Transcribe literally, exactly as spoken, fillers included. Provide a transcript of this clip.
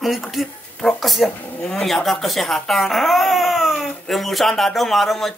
Mengikuti prokes yang Menjaga kesehatan. Ah. Rebusan dado marah.